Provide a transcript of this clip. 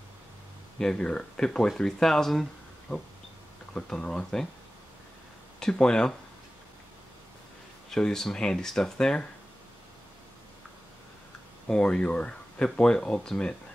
You have your Pipboy 3000. Oh, I clicked on the wrong thing. 2.0. Show you some handy stuff there. Or your Pip-Boy Ultimate.